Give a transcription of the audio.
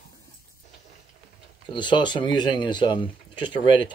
So the sauce I'm using is just a red